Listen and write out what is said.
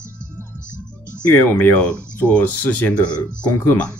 因为我没有做事先的功课嘛。